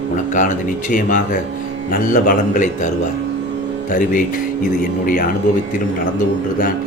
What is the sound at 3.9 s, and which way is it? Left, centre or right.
Speech, left.